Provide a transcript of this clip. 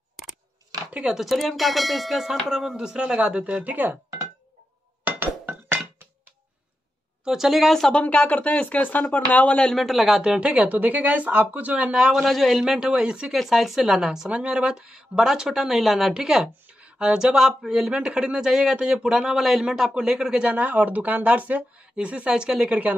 ठीक है। तो चलिए हम क्या करते हैं, इसके स्थान पर हम दूसरा लगा देते हैं, ठीक है। तो चलिए गाइस अब हम क्या करते हैं, इसके स्थान पर नया वाला एलिमेंट लगाते हैं, ठीक है। तो देखिए गाइस आपको जो है नया वाला जो एलिमेंट है वो इसी के साइज से लाना है, समझ में आ रही बात, बड़ा छोटा नहीं लाना है, ठीक है। जब आप एलिमेंट खरीदने जाइएगा तो ये पुराना वाला एलिमेंट आपको लेकर के जाना है और दुकानदार से इसी साइज का लेकर के आना।